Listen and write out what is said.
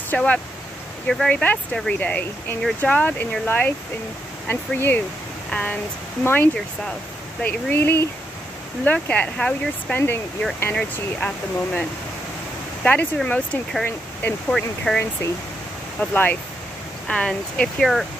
Show up your very best every day in your job, in your life, and for you. And mind yourself. Like, really look at how you're spending your energy at the moment. That is your most important currency of life. And if you're